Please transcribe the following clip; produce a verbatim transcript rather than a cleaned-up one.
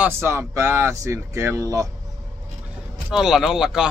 Vaasaan pääsin kello nolla nolla.